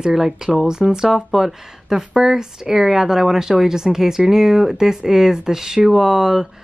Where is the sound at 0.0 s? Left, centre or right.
Centre.